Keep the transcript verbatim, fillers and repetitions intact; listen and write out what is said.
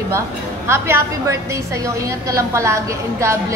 Diba? Happy, happy birthday sa'yo. Ingat ka lang palagi and God bless.